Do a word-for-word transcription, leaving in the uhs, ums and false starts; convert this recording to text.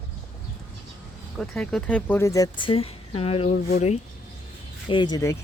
কোথায় কোথায় পড়ে যাচ্ছে আমার ওর বড়ই। এই যে দেখেন।